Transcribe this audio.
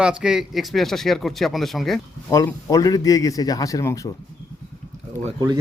আজকে এক্সপিরিয়েন্সটা শেয়ার করছি আপনাদের সঙ্গে। অলরেডি দিয়ে গেছে যে হাঁসের মাংস। কলেজে।